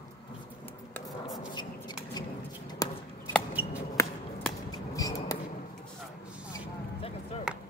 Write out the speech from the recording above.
Second serve.